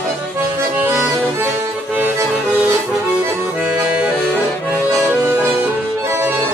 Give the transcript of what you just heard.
(no speech)